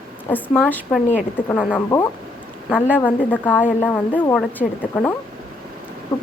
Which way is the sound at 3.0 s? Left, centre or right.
Centre.